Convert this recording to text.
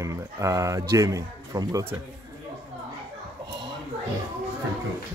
Jamie from Wilton. Pretty cool.